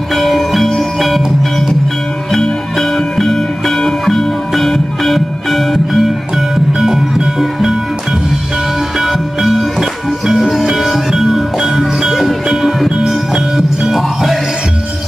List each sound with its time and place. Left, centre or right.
0.1 s music: centre
2.3 s music: centre
9.0 s music: centre